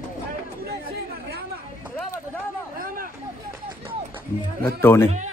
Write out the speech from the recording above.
လၢတိၤန့ၣ်